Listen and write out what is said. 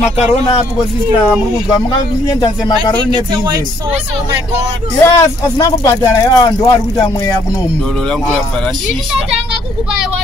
Makaroni apo kosisira muri kunzwa mungaendanise makaroni nebeans. Sauce, oh my God. Yes, asina kubhadhara iwawa ndo ari kuita mweya kunomu. Doro rangu rabva rashisha. Ndinotanga kukupai.